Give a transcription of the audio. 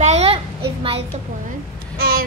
Is My Little Pony. And